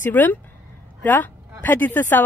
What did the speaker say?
Room ར། ཕ་དི་ཙ་ས།